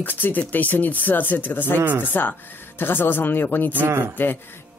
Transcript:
くっついてって一緒にツアー連れてってくださいって言ってさ、高砂さんの横についてって。